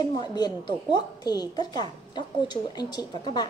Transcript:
Mọi miền Tổ quốc thì tất cả các cô chú, anh chị và các bạn.